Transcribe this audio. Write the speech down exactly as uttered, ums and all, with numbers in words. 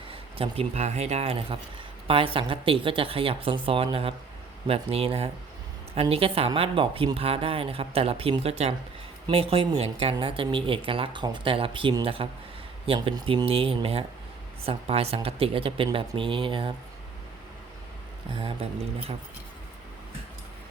จำพิมพ์พระให้ได้นะครับ ปลายสังคติก็จะขยับซ้อนๆนะครับ แบบนี้นะฮะ อันนี้ก็สามารถบอกพิมพ์พระได้นะครับ แต่ละพิมพ์ก็จะไม่ค่อยเหมือนกันนะ จะมีเอกลักษณ์ของแต่ละพิมพ์นะครับ อย่างเป็นพิมพ์นี้เห็นไหมฮะ สังปลายสังกติก็จะเป็นแบบนี้นะครับ อ่าแบบนี้นะครับ